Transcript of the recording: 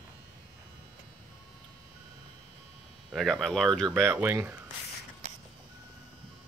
I got my larger batwing.